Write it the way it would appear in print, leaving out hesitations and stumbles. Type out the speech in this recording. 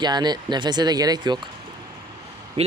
Yani nefese de gerek yok.